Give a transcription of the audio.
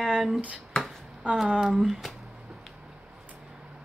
And